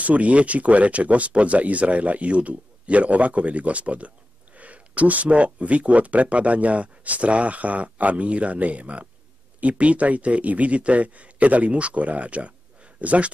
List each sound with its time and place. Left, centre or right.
0.0 s speech: right